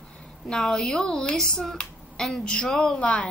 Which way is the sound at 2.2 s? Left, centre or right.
Centre.